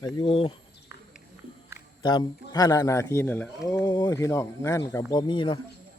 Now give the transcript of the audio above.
ก็อยู่ ตามภาระหน้าที่นั่นแหละโอ้ยพี่น้องงานกับบ่มีเนาะ